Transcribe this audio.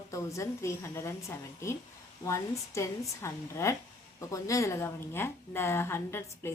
4317. Ones, tens, hundred. இப்போ கொஞ்சம் இதில் கவனிங்க. இந்த ஹண்ட்ரட்ஸ் பிளேஸ்.